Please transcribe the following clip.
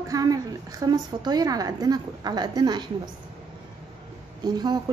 هعمل 5 فطاير على قدنا إحنا بس، يعني هو.